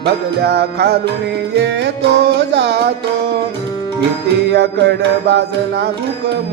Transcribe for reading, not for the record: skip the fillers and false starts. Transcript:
बगल्या खालून येतो जातो, किती अकड बाज नाजूक.